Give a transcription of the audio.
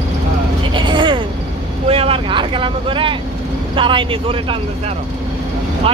ওই আবার ঘাড় গেলাম করে দাঁড়ায়নি, জোরে টানতেছে আরো।